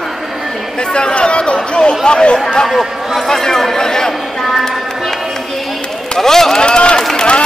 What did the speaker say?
패스 하나. 호흡하고, 호흡하고. 호흡하세요, 호흡하세요. 바로!